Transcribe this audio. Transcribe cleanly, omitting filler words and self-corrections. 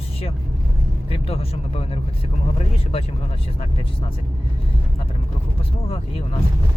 Ще, крім того, що ми повинні рухатися якомога правіше, бачимо, що у нас ще знак 5.16, напрямок руху по смугах, і у нас.